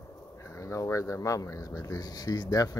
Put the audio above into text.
I don't know where their mama is, but she's definitely.